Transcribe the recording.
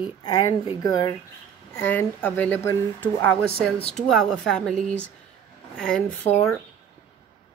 And vigor and available to ourselves, to our families, and for.